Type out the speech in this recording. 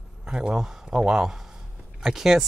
All right, well, oh wow. I can't